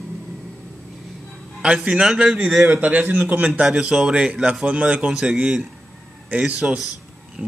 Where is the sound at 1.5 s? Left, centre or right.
Centre.